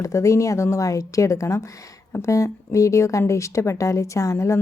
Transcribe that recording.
കൊടുത്തത്. ഇനി അതൊന്ന് വഴറ്റിയെടുക്കണം. അപ്പം വീഡിയോ കണ്ട് ഇഷ്ടപ്പെട്ടാൽ ചാനലൊന്ന്